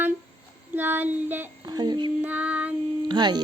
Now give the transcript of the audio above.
Lale. Hayır. Nan. Hayır.